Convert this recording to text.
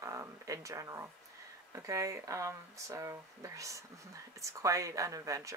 in general. Okay, so it's quite an adventure.